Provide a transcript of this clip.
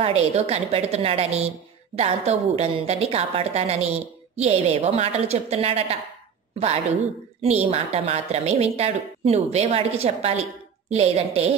వాడేదో కనిపెడుతున్నాడని, దాంతో ఊరందరినీ కాపాడుతానని ఏవేవో మాటలు చెప్తున్నాడట. వాడు నీ మాట మాత్రమే వింటాడు. నువ్వే వాడికి చెప్పాలి. లేదంటే.